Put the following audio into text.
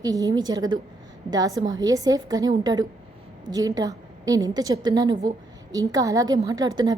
ఏమీ జరగదు, దాసు మావయ్య సేఫ్గానే ఉంటాడు. ఏంట్రా నేనెంత చెప్తున్నా నువ్వు ఇంకా అలాగే మాట్లాడుతున్నావు?